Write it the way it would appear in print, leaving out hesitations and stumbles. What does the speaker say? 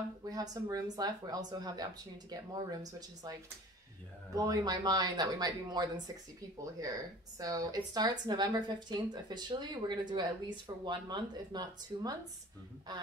We have some rooms left. We also have the opportunity to get more rooms, which is like blowing my mind that we might be more than 60 people here. So it starts November 15th officially. We're going to do it at least for 1 month, if not 2 months.